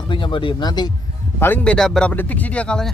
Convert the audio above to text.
Waktunya Bodim. Nanti paling beda berapa detik sih dia kalahnya?